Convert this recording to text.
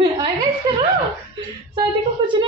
Hi guys करो। साथी को कुछ नहीं।